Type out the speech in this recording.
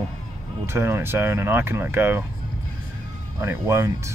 Will turn on its own and I can let go and it won't.